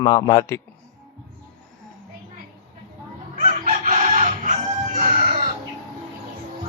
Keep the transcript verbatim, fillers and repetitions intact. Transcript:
Matik.